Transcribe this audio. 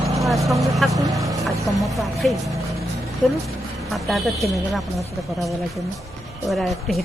সঙ্গে থাকুন, কাজকর্ম তো আছেই। চলুন, হাঁটতে হাঁটতে থেমে গেলাম আপনার সাথে কথা বলার জন্য। এবার আর একটু।